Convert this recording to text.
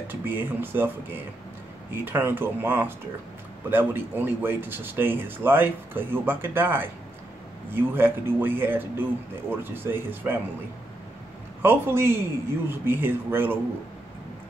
To being himself again. He turned to a monster, but that was the only way to sustain his life, because he was about to die. Yu had to do what he had to do in order to save his family. Hopefully, Yu will be his regular.